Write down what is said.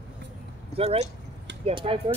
Is that right? Yeah, 5:30.